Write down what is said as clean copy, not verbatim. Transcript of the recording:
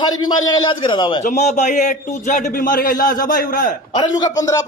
सारी बीमारियां का इलाज करा था। जमा भाई A to Z बीमारी का इलाज है भाई उरा। अरे लुका 15।